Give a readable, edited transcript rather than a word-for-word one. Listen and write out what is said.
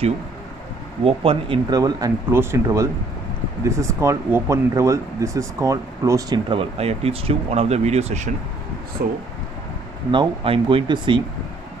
You open interval and closed interval. This is called open interval, this is called closed interval. I have teached you one of the video session. So now I am going to see.